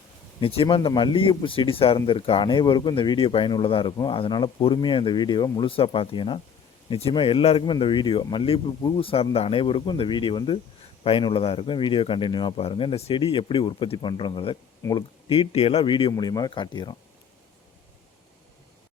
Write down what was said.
நிச்சயமாக இந்த மல்லிகைப்பூ செடி சார்ந்து இருக்க அனைவருக்கும் இந்த வீடியோ பயனுள்ளதாக இருக்கும். அதனால் பொறுமையாக இந்த வீடியோவை முழுசாக பார்த்தீங்கன்னா நிச்சயமாக எல்லாருக்குமே இந்த வீடியோ, மல்லிகைப்பூ பூ சார்ந்த அனைவருக்கும் இந்த வீடியோ வந்து பயனுள்ளதாக இருக்கும். வீடியோ கண்டினியூவாக பாருங்கள். இந்த செடி எப்படி உற்பத்தி பண்ணுறோங்கிறத உங்களுக்கு டீட்டெயிலாக வீடியோ மூலியமாக காட்டிடுறோம்.